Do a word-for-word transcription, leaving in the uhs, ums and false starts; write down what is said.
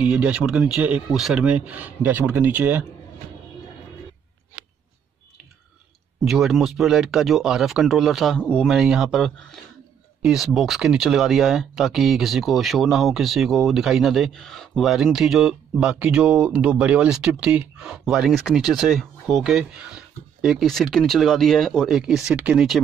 ये डैशबोर्ड के नीचे, एक उस साइड में डैशबोर्ड के नीचे है। जो एटमॉस्फेयर लाइट का जो R F controller था वो मैंने यहाँ पर इस बॉक्स के नीचे लगा दिया है ताकि किसी को शो ना हो, किसी को दिखाई ना दे। वायरिंग थी जो बाकी जो दो बड़े वाली स्ट्रिप थी, वायरिंग इसके नीचे से होके एक इस सीट के नीचे लगा दी है और एक इस सीट के नीचे।